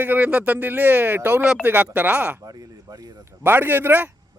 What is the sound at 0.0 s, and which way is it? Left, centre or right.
Speech, right.